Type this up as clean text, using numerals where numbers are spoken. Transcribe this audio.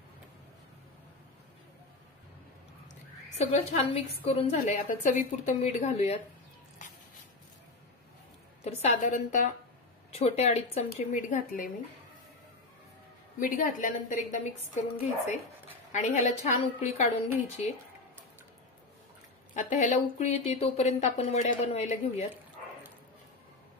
सगळं छान मिक्स करून झालंय. आता चवीपुरतं मीठ घालूयात. तर साधारणतः छोटे 2.5 चमचे मीठ घातले मी. मीठ घातल्यानंतर एकदा मिक्स करून घ्यायचंय आणि ह्याला छान उकळी काढून घ्यायची. आता ह्याला उकळी येते तोपर्यंत आपण वड्या बनवायला घेऊयात.